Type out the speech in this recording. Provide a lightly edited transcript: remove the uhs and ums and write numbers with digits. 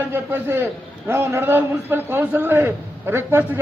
అని చెప్పేసి మేము నిడదవోలు మున్సిపల్ కౌన్సిల్ ని రిక్వెస్ట్.